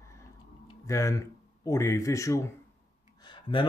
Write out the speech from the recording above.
Then audio visual, and then